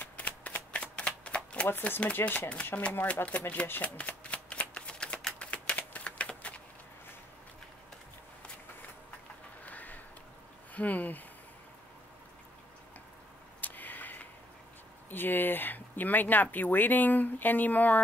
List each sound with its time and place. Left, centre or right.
0.0 s shuffling cards: left
1.7 s speech: left
3.8 s shuffling cards: left
9.7 s a sound: left
10.7 s speech: left
13.6 s a sound: left
15.0 s speech: left